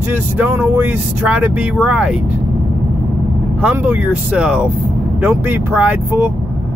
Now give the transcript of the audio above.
Just don't always try to be right. Humble yourself. Don't be prideful.